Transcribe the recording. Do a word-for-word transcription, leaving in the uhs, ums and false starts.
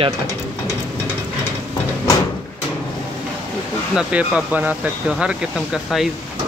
जाता है। इतना पेप आप बना सकते हो, हर किस्म का साइज़।